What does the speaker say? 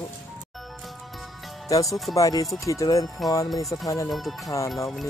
ເຈົ້າ ສຸກສະບາຍດີ ສຸຂີຈະເລີນພອນ. ມື້ນີ້ສັດທາຍາດໂຍມທຸກທ່ານເນາະ, ມື້ນ